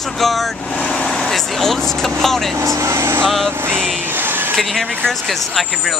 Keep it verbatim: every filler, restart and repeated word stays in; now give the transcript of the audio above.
Guard is the oldest component of the, can you hear me, Chris? Because I can barely.